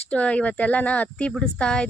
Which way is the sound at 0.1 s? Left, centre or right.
Left.